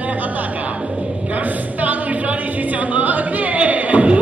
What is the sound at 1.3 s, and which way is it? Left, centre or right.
A capella, right.